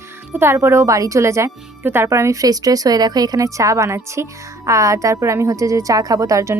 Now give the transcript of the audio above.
তো তারপরে ও বাড়ি চলে যায়। তো তারপর আমি ফ্রেশ ট্রেশ হয়ে দেখো এখানে চা বানাচ্ছি। আর তারপর আমি হচ্ছে যে চা খাবো, তার জন্য।